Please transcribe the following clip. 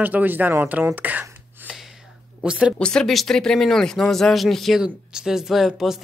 Naš događaj dana ovog trenutka. U Srbiji 4 preminulih, novo zaraženih 1042.